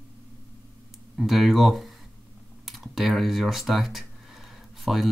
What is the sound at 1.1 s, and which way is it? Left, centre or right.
Speech, centre.